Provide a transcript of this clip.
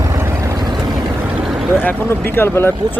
তো এখনো বিকালবেলায় প্রচুর।